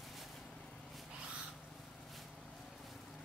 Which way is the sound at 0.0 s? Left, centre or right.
Centre.